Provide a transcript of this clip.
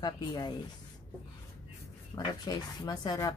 Kape, guys. Masarap siya, masarap.